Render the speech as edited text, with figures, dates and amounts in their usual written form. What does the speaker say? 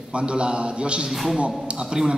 Quando la diocesi di Como aprì una